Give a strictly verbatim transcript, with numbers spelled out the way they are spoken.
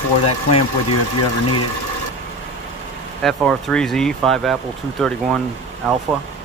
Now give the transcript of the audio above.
For that clamp with you if you ever need it. F R three Z five Apple two thirty-one Alpha.